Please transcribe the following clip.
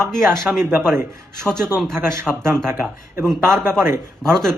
বাগী আসামির ব্যাপারে সচেতন থাকা, সাবধান থাকা এবং তার ব্যাপারে ভারতের।